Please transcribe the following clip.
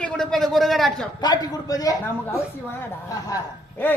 கொடுப்பது குருகடாட்சம், காட்டி கொடுப்பது நமக்கு அவசியம் வேணாடா. ஏய்.